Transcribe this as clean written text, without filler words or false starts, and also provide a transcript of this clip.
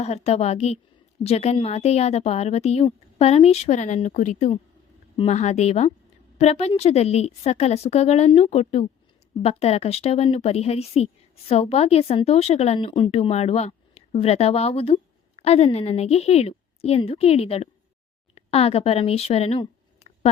ಅರ್ಥವಾಗಿ ಜಗನ್ಮಾತೆಯಾದ ಪಾರ್ವತಿಯು ಪರಮೇಶ್ವರನನ್ನು ಕುರಿತು, ಮಹಾದೇವ, ಪ್ರಪಂಚದಲ್ಲಿ ಸಕಲ ಸುಖಗಳನ್ನೂ ಕೊಟ್ಟು ಭಕ್ತರ ಕಷ್ಟವನ್ನು ಪರಿಹರಿಸಿ ಸೌಭಾಗ್ಯ ಸಂತೋಷಗಳನ್ನು ಉಂಟು ಮಾಡುವ ವ್ರತವಾವುದು? ಅದನ್ನು ನನಗೆ ಹೇಳು ಎಂದು ಕೇಳಿದಳು. ಆಗ ಪರಮೇಶ್ವರನು.